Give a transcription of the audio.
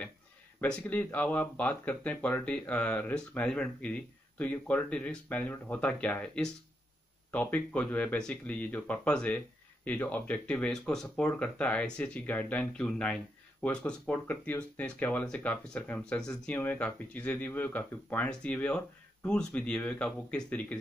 Basically अब आप बात करते हैं quality risk management की, तो ये quality risk management होता क्या है? इस टॉपिक को जो है बेसिकली ये जो पर्पज़ है, ये जो ऑब्जेक्टिव है, इसको सपोर्ट करता है ICH की गाइडलाइन Q9। वो इसको सपोर्ट करती है। उसने इसके हवाले से काफ़ी सर्कमस्टेंसेस दिए हुए हैं, काफ़ी चीज़ें दी हुई हैं, काफ़ी पॉइंट्स दिए हुए और टूल्स भी दिए हुए हैं कि आपको किस तरीके से।